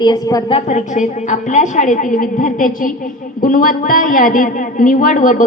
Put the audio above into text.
स्पर्धा परीक्षेत आपल्या शाळेतील विद्यार्थ्याची गुणवत्ता यादीत निवड व.